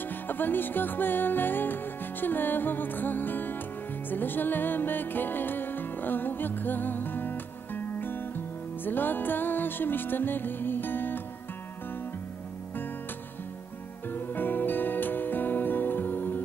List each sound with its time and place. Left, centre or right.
0.0 s music: left
14.0 s music: left